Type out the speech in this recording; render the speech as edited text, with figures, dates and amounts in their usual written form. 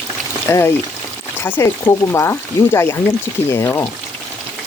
자색 고구마 유자 양념치킨이에요.